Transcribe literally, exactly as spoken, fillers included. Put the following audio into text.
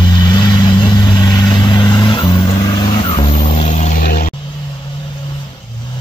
(no speech)